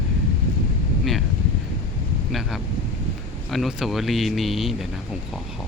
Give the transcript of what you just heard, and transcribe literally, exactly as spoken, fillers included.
เนี่ย นะครับ อนุสาวรีย์นี้เดี๋ยวนะผมขอขอ